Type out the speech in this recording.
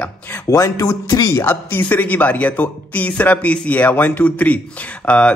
1 2 3, अब तीसरे की बारी है, तो तीसरा पीस ये है 1 2 3।